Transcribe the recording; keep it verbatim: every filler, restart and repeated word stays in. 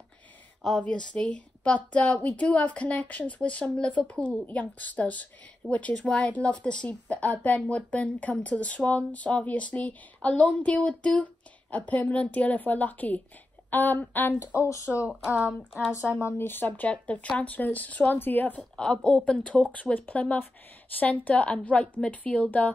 obviously. But uh, we do have connections with some Liverpool youngsters, which is why I'd love to see uh, Ben Woodburn come to the Swans, obviously. A loan deal would do, a permanent deal if we're lucky. Um, and also, um, as I'm on the subject of transfers, Swansea have, have opened talks with Plymouth centre and right midfielder.